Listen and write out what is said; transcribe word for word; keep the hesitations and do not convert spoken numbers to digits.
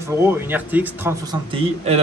Euros une R T X trente soixante Ti. Elle